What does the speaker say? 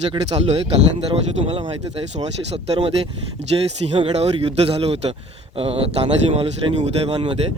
दरवाजाकडे चाललो आहे. कल्याण दरवाजा तुम्हाला माहीतच आहे, 1670मध्ये जे सिंहगडावर युद्ध झालं होतं तानाजी मालुसरे आणि उदयभानमध्ये.